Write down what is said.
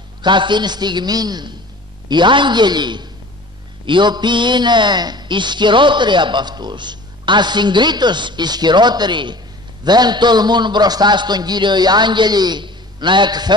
Καθήν στιγμήν οι άγγελοι, οι οποίοι είναι ισχυρότεροι από αυτούς, ασυγκρίτως ισχυρότεροι, δεν τολμούν μπροστά στον Κύριο οι άγγελοι να εκφέρουν.